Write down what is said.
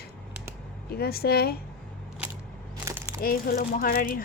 ঠিক আছে? এই হলো মহারানীর।